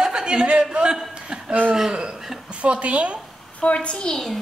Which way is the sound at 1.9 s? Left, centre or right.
Right.